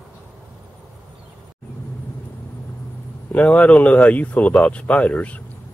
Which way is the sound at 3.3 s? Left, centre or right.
Centre.